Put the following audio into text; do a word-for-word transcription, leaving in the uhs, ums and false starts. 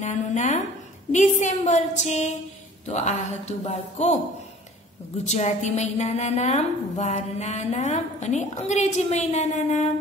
નામ ડિસેમ્બર છે. તો આ હતું બાળકો ગુજરાતી મહિનાના નામ, વારના નામ અને અંગ્રેજી મહિનાના નામ.